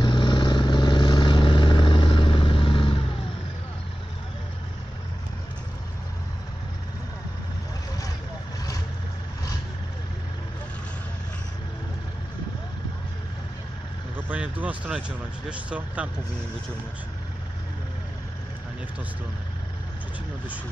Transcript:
No go powinien w drugą stronę ciągnąć. Wiesz co? Tam powinien go ciągnąć. A nie w tą stronę. Przeciwno do siły.